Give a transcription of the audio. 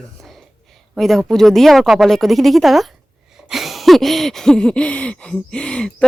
ওই দেখো পুজো দিয়ে আবার কপালে দেখি দেখি তাকা। তো।